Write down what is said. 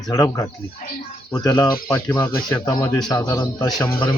झडप घातली व त्याला पाठीमागं शेतामध्ये साधारणतः 100.